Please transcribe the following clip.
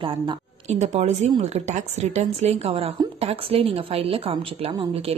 Plan தான். இந்த policy உங்களுக்கு டேக்ஸ் ரிட்டர்ன்ஸ்லேயும் கவர் ஆகும். டேக்ஸ்லேயும் நீங்கள் ஃபைலில் காமிச்சிக்கலாம். உங்களுக்கு.